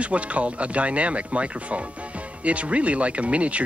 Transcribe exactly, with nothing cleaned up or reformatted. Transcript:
What's called a dynamic microphone. It's really like a miniature.